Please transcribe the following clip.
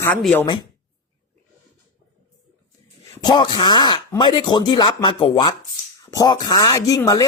ครั้งเดียวไหม พ่อค้าไม่ได้คนที่รับมากับวัด พ่อค้ายิ่งมาเล่น